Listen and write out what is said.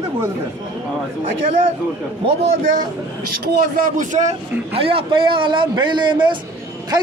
Bo'ldi. Akalar, mabodo ishqibozlar bo'lsa, oyoq payog'lar baylaymiz.